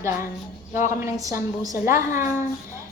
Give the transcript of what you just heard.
Done. Gawa kami ng sambusa laham.